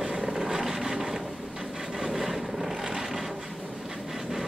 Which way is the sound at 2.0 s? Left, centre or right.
Centre.